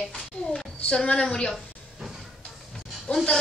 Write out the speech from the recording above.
Su hermana murió. Un